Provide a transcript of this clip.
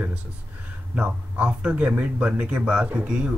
Now after gamete बनने के बाद, क्योंकि